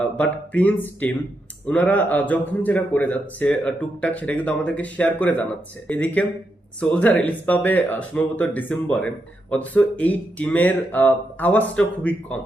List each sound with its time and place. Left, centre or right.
0.0 s speech: centre